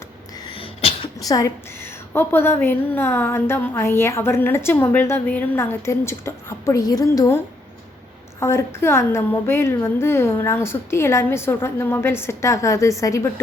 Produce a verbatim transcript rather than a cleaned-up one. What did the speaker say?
Sorry, Oppo தான் வேணும்னு நான் அந்த அவர் நினச்ச மொபைல் தான் வேணும்னு நாங்கள் தெரிஞ்சுக்கிட்டோம். அப்படி இருந்தும் அவருக்கு அந்த மொபைல் வந்து நாங்கள் சுற்றி எல்லோருமே சொல்கிறோம், இந்த மொபைல் செட் ஆகாது, சரிப்பட்டு.